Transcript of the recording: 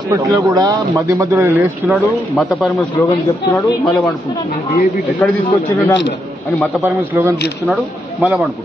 హాస్పిటల్లో కూడా మధ్య మధ్యలో లేస్తున్నాడు, మతపరమైన స్లోగన్ చెప్తున్నాడు, మళ్ళీ వండుకుంటున్నాడు. ఎక్కడ తీసుకొచ్చిండు నన్ను అని మతపరమైన స్లోగన్ చెప్తున్నాడు, మళ్ళీ వండుకుంటున్నాడు.